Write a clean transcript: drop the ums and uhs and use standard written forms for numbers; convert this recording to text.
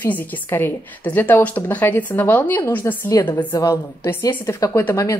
Физики скорее. То есть для того, чтобы находиться на волне, нужно следовать за волной. То есть если ты в какой-то момент